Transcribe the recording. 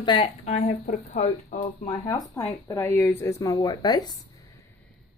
Back, I have put a coat of my house paint that I use as my white base.